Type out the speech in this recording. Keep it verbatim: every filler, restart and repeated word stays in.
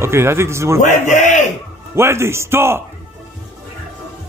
Okay, I think this is where Wendy! Wendy, stop!